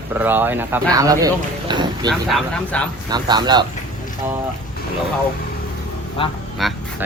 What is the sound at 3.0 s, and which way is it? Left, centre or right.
Speech, centre.